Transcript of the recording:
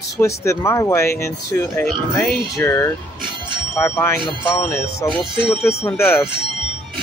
Twisted my way into a major by buying the bonus. So we'll see what this one does.